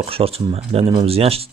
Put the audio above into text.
القشور تما، لأن ما مزيانش.